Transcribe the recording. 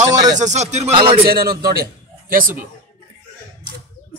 RSS ತೀರ್ಮಾನ ಮಾಡಿ. ಏನೇನು ಅಂತ ನೋಡಿ ಕೇಸುಗಳು.